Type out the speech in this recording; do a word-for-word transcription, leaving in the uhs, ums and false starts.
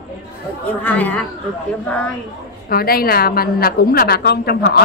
Triệu hai hả? Được triệu hai. Rồi đây là mình là cũng là bà con trong họ.